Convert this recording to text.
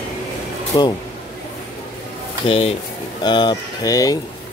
Boom. Okay, pay.